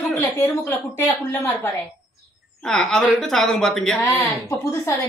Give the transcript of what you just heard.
தெருமுக்குள்ள குட்டையா குள்ளமா இருப்பாரு. அவர்கிட்ட சாதகம் பாத்தீங்க. இப்ப புதுசா.